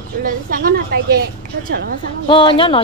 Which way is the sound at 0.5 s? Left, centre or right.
Right.